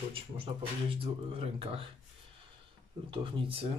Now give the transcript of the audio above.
Można powiedzieć w rękach lutownicy.